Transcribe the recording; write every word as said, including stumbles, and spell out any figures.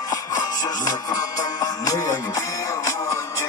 Хочешь Ну, я не знаю.